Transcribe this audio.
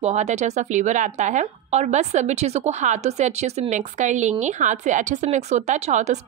बहुत अच्छा सा फ्लेवर आता है। और बस सभी चीज़ों को हाथों से अच्छे से मिक्स कर लेंगे। हाथ से अच्छे से मिक्स होता है, चाहो तो।